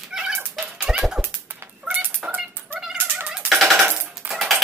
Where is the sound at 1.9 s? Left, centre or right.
Centre.